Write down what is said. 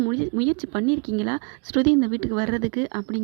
முயற்சி பண்ணியிருக்கீங்களா ஸ்ருதி இந்த வீட்டுக்கு வர்றதுக்கு?